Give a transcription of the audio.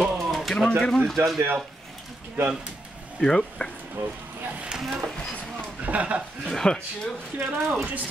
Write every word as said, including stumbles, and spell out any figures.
Get him on, get him on. It's done, Dale. Done. You're out? Oh. Yeah, I'm out as well. Get out! Just.